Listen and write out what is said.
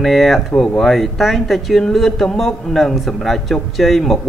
អ្នកធ្វើអ្វីតែងតែជឿនលឿនទៅមុខនិងសម្រេចជោគជ័យមក។